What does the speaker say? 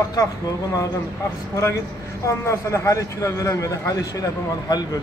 Kalk yorgun argın, kalk spora git. Ondan sonra Halil kilo veremedi, Halil şöyle yapamadı, Halil böyle.